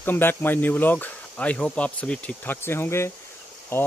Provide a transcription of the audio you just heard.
Welcome back my new vlog. I hope आप सभी ठीक ठाक से होंगे। और।